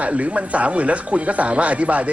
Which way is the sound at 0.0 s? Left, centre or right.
Right.